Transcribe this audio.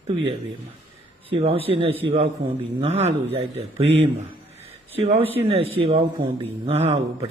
သူ့ရဲ့ဘေးမှာရှေ့ပေါင်းရှစ်နဲ့ရှေ့ပေါင်းခွန်ဒီ5လို့ရိုက်တဲ့ဘေးမှာရှေ့ပေါင်းရှစ်နဲ့ရှေ့ပေါင်းခွန်ဒီ5ကိုပ